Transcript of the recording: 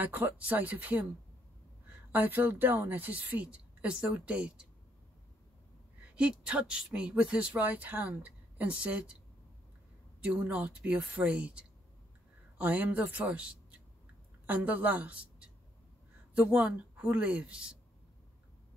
I caught sight of him, I fell down at his feet as though dead. He touched me with his right hand and said, "Do not be afraid. I am the first and the last, the one who lives.